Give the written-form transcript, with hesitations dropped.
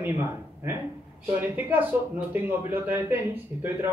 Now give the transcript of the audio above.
Mi mano, ¿eh? Yo en este caso no tengo pelota de tenis, estoy trabajando.